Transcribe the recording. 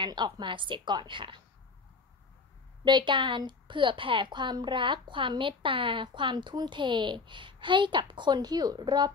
นั้นออกมาเสียก่อนค่ะ โดยการเผื่อแผ่ความรัก ความเมตตา ความทุ่มเท ให้กับคนที่อยู่รอบ